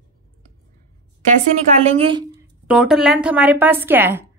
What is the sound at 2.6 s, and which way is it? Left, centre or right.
A woman's voice, centre.